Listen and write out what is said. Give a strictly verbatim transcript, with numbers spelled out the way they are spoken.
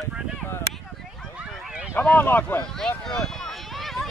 Come on, Lachlan.